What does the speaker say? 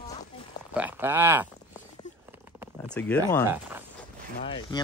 That's a good one. Nice. You